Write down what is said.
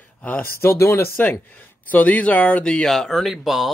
Still doing his thing. So these are the Ernie Ball.